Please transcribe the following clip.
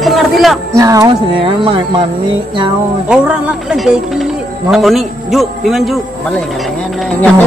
Ngerti lah. Nyaos nih, mani nyaos. Ora lah, lagi iki. Takoni, Ju, pimen Ju. Malah ngene-ngene.